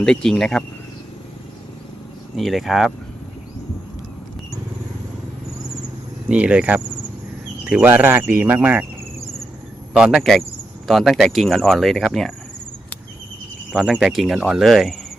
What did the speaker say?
ได้จริงนะครับ นี่เลยครับ นี่เลยครับ ถือว่ารากดีมากๆ ตอนตั้งแต่กิ่งอ่อนๆเลยนะครับเนี่ย ตอนตั้งแต่กิ่งอ่อนๆเลย